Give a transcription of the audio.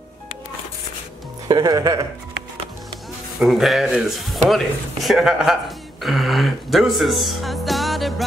That is funny. Deuces.